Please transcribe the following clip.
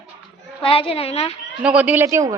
फळाचे नाही ना? नको, दिवला ते उघड.